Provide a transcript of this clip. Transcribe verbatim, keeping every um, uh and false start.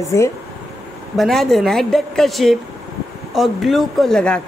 से बना देना है डक का शेप और ग्लू को लगा।